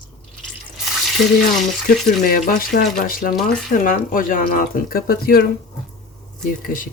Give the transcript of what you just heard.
Tereyağımız köpürmeye başlar başlamaz hemen ocağın altını kapatıyorum. Bir kaşık.